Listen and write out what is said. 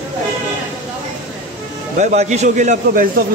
भाई बाकी शो के लिए आपको बेस्ट ऑफ।